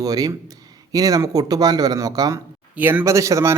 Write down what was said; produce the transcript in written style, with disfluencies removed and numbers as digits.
വരെയും. ഇനി നമുക്ക് ഒട്ടുപാലിന്റെ വില നോക്കാം. 80%